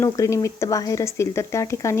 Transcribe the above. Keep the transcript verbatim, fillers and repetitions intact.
नोकरीनिमित्त बाहेर असतील तर त्या ठिकाणी.